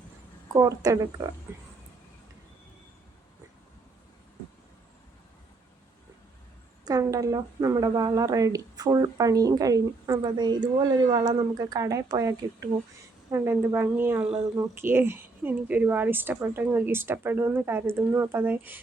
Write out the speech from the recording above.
കോർത്തെടുക്കുക. കണ്ടല്ലോ, നമ്മുടെ വള റെഡി. ഫുൾ പണിയും കഴിഞ്ഞു. അപ്പോൾ അത് ഇതുപോലൊരു വള നമുക്ക് കടയിൽ പോയാൽ കിട്ടുമോ? കണ്ട് എന്ത് ഭംഗിയാണുള്ളത് നോക്കിയേ. എനിക്കൊരുപാട് ഇഷ്ടപ്പെട്ടു. നിങ്ങൾക്ക് ഇഷ്ടപ്പെടുമെന്ന് കരുതുന്നു. അപ്പോൾ അത്.